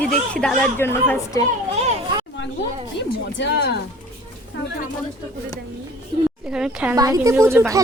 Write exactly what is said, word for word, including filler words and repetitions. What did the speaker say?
দেখছি দাদার জন্য ফার্স্টে। কি মজা! এখানে খেলনা কিনবে বলে।